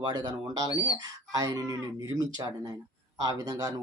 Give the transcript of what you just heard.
వాడుగా నువ్వు ఉండాలని ఆయన నిన్ను నిర్మించాడు నాయన. ఆ విధంగా నువ్వు.